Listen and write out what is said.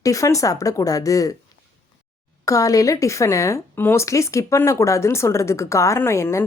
Tiffin சாப்பிடக்கூடாது. காலையில் டிஃபனை mostly skip பண்ணக்கூடாதுன்னு சொல்கிறதுக்கு காரணம் என்னன்னு.